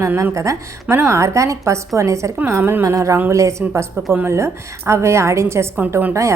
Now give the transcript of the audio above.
అన్నాను కదా, మనం ఆర్గానిక్ పసుపు అనేసరికి మామూలు మనం రంగులు వేసిన పసుపు కొమ్ములు అవి ఆడించేసుకుంటూ ఉంటాం.